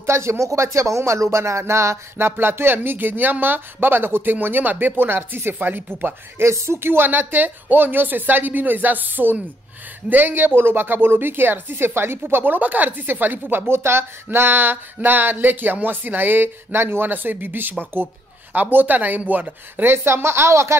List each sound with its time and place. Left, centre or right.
0.0 s speech: right
2.1 s speech: right
6.4 s speech: right
12.5 s speech: right
19.8 s speech: right